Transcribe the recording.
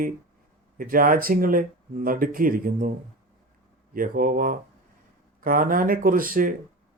രാജ്യങ്ങളെ നടുക്കിയിരിക്കുന്നു. യഹോവ കാനാനെക്കുറിച്ച്.